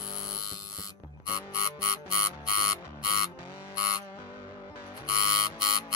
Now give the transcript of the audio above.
(no speech)